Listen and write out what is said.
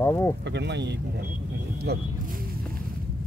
बाबू पकड़ना ही एक।